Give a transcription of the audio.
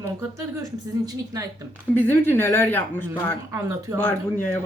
Avukatla görüştüm. Sizin için ikna ettim. Bizim için neler yapmış bak. Anlatıyor. Barbunya'ya.